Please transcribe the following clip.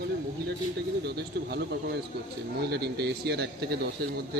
মহিলা টিমটা কিন্তু যথেষ্ট ভালো পারফরমেন্স করছে। মহিলা টিমটা এশিয়ার 1 থেকে 10-এর মধ্যে।